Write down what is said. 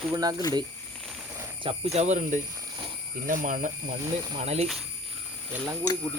പിണ്ണാക്കുണ്ട്, ചപ്പ് ചവറുണ്ട്, പിന്നെ മണ്ണ്, മണൽ എല്ലാം കൂടി കൂട്ടി.